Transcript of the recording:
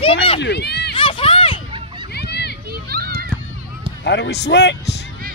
Find you. How do we switch?